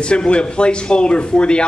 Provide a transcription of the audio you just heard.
Simply a placeholder for the